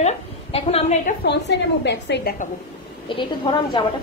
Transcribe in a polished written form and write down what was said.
এখন আমরা এটা ফ্রন্ট সাইড এবং ব্যাক সাইড দেখাবো। এটা একটু ধরো, আমি জামাটা।